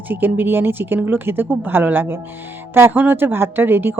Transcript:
Chicken biryani, চিকেনগুলো খেতে খুব ভালো লাগে। তো এখন হচ্ছে ভাতটা রেডি।